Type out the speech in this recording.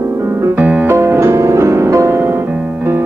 (no speech)